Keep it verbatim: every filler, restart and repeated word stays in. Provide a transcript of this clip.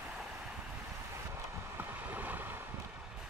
(no speech)